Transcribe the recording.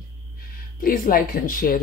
Please like and share.